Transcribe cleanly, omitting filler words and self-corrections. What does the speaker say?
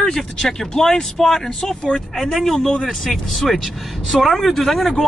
You have to check your blind spot and so forth, and then you'll know that it's safe to switch. So what I'm going to do is I'm going to go